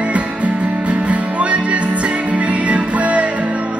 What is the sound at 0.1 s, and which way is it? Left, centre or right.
Music, right.